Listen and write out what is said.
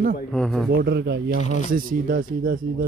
ना हाँ। बॉर्डर का, यहाँ से सीधा सीधा सीधा।